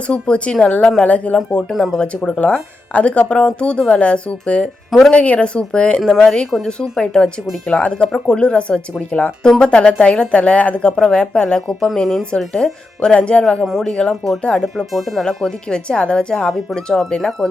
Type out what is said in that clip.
Soup வச்சு நல்லா மிளகுலாம் போட்டு நம்ம வச்சு கொடுக்கலாம். அதுக்கப்புறம் தூதுவளை சூப்பு, முருங்கைக்கீரை சூப்பு, இந்த மாதிரி கொஞ்சம் சூப் ஐட்டம் வச்சு குடிக்கலாம். அதுக்கப்புறம் கொள்ளு ரசம் வச்சு குடிக்கலாம். தும்பத்தலை, தைலத்தலை, அதுக்கப்புறம் வேப்பலை, குப்பைமேனின்னு சொல்லிட்டு ஒரு 5-6 வகை மூலிகைலாம் போட்டு அடுப்பில் போட்டு நல்லா கொதிக்க வச்சு அதை வச்சு ஆவி பிடிச்சோம் அப்படின்னா.